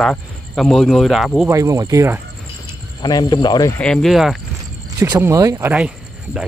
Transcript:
Đã 10 người đã bủa vây ngoài kia rồi. Anh em trong đội đây, em với sức sống mới ở đây để.